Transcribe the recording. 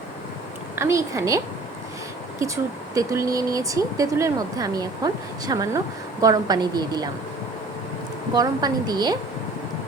আমি এখানে কিছু তেঁতুল নিয়ে নিয়েছি। তেঁতুলের মধ্যে আমি এখন সামান্য গরম পানি দিয়ে দিলাম। গরম পানি দিয়ে।